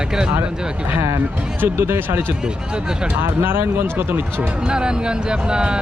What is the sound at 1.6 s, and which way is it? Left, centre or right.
Speech, right.